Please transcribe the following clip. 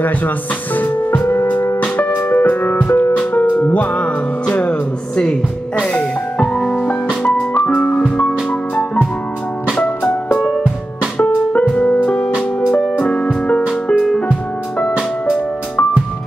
願いします。 One, two, three, eight.